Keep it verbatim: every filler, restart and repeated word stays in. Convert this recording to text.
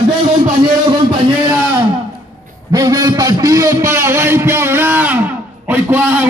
Compañero, compañera, desde el Partido Paraguay Pya'urã, hoy.